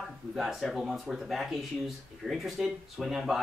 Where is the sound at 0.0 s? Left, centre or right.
Centre.